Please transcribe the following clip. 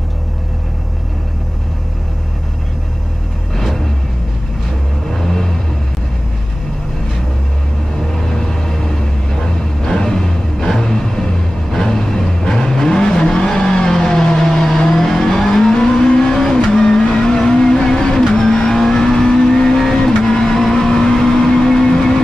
(no speech)